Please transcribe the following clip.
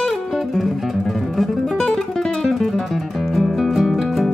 (no speech)